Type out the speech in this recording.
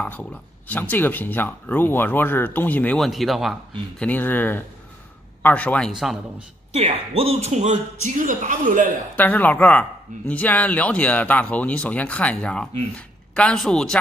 头了。像这个品相，如果说是东西没问题的话，肯定是20万以上的东西。对呀，我都冲着几个 W 来了。但是老哥儿，你既然了解大头，你首先看一下啊，甘肃。